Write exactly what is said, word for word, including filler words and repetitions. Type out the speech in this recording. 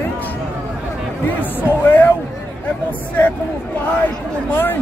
E sou eu, é você como pai, como mãe.